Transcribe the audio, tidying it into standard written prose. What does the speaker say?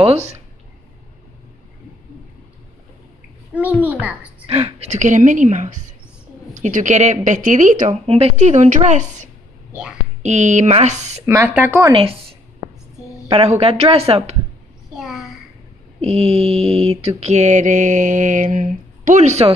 Minnie Mouse. ¿Tú quieres Minnie Mouse? Sí. ¿Y tú quieres vestidito? Un vestido, un dress. Yeah. Y más tacones. Sí. Para jugar dress up. Yeah. Y tú quieres pulsos.